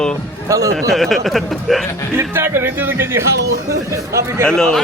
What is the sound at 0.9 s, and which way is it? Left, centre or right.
Speech, centre.